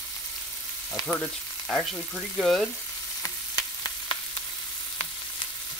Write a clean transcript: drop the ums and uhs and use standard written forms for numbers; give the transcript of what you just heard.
I've heard it's actually pretty good.